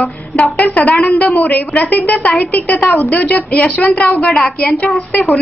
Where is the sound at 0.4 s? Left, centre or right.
Left.